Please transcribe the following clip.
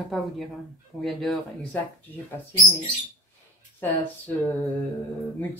Ne vais pas vous dire, hein, combien d'heures exactes j'ai passé, mais ça se multiplie.